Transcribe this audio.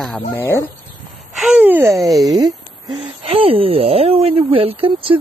Summer. Hello. Hello and welcome to